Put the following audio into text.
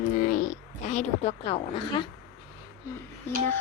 จะให้ดูตัวเก่านะคะ นี่นะคะ